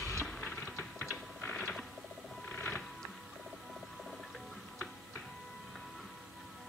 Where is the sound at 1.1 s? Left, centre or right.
Centre.